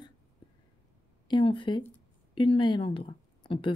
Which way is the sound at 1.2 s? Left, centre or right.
Centre.